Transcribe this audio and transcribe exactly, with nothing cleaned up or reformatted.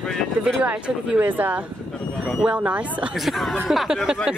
The video I took of you is uh, well nice.